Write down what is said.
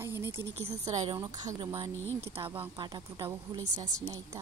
Hinwi tini kisa chwrairokno khagrwmani, hinkhe tabuk ang pata puta o hulwi chasinai ta.